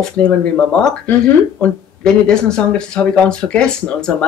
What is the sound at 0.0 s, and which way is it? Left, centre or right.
Speech, centre.